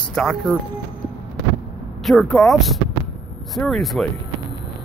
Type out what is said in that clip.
Stalker jerk-offs? Seriously.